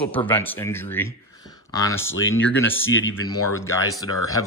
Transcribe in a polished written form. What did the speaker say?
Prevents injury, honestly, and you're going to see it even more with guys that are heavily.